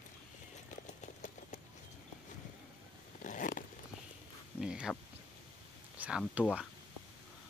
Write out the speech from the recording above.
นี่ครับ สามตัว